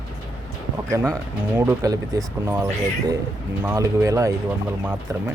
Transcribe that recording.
ఓకేనా? మూడు కలిపి తీసుకున్న వాళ్ళకైతే 4500 మాత్రమే.